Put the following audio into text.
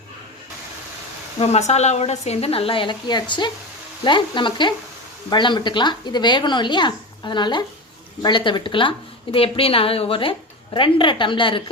இப்போ மசாலாவோடு சேர்ந்து நல்லா இலக்கியாச்சு. இல்லை நமக்கு வெள்ளம் விட்டுக்கலாம். இது வேகணும் இல்லையா, அதனால் வெள்ளத்தை விட்டுக்கலாம். இது எப்படி நான் ஒரு 2.5 டம்ளருக்கு.